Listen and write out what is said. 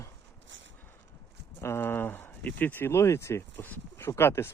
Іти цій логіці, шукати.